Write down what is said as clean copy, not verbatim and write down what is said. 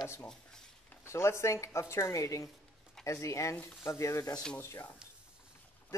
Decimal. So let's think of terminating as the end of the other decimal's job. The